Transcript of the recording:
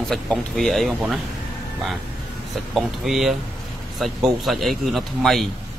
សាច់ប៉ុងទ្វារអីបងប្អូនណាបាទសាច់ប៉ុងទ្វារសាច់ពូកសាច់អីគឺនៅថ្មី។